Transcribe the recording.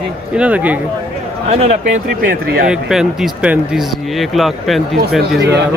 इन्हों का केह्? इन्हों का 35 35। 1 35 35 जी, 1,35,35,000।